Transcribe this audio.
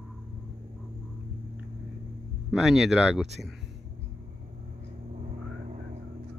Mennyi drágucim?